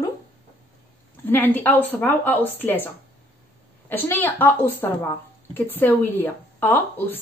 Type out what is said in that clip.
هنا عندي a أس 4 و a أس 3. اشنا هي a أس 4؟ كتساوي ليا a أس.